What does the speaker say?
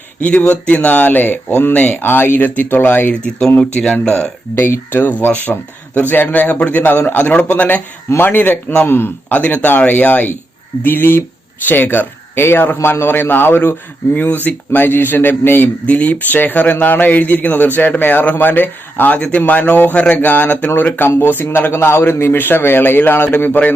24/1/1992 date, വർഷം തീർച്ചയായിട്ടും രേഖപ്പെടുത്തിയിട്ടുണ്ട്. അതിനോടൊപ്പം തന്നെ മണിരത്നം, അതിന് താഴെയായി ദിലീപ് ശേഖർ. AR Rahman എന്ന് പറയുന്ന ആ ഒരു മ്യൂസിക് മജീഷ്യന്റെ നെയിം ദിലീപ് ശേഖർ എന്നാണ് എഴുതിയിരിക്കുന്നത്. തീർച്ചയായിട്ടും AR റഹ്മാന്റെ ആദ്യത്തെ മനോഹര ഗാനത്തിനുള്ള ഒരു കമ്പോസിംഗ് നടക്കുന്ന ആ ഒരു നിമിഷ വേളയിലാണ് ഈ പറയുന്ന.